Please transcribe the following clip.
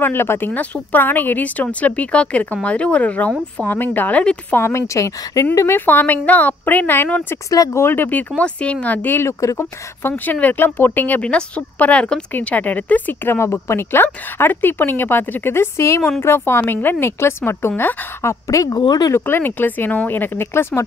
1ல பார்த்தீங்கன்னா சூப்பரான eddy ஸ்டோன்ஸில் peacock இருக்க மாதிரி ஒரு round forming dollar with forming chain. ரெண்டுமே ஃபார்மிங் தான். அப்படியே 916ல் கோல்டு எப்படி இருக்குமோ சேம் அதே லுக் இருக்கும். ஃபங்க்ஷன் வேர்க்கெலாம் போட்டிங்க அப்படின்னா சூப்பராக இருக்கும். ஸ்க்ரீன்ஷாட் எடுத்து சீக்கிரமாக புக் பண்ணிக்கலாம். அடுத்து இப்போ நீங்கள் பார்த்துருக்குது சேம் 1 கிராம் ஃபார்மிங்கில் நெக்லஸ் மட்டுங்க. அப்படியே கோல்டு லுக்கில் நெக்லஸ் வேணும் எனக்கு, நெக்லஸ் மட்டும்.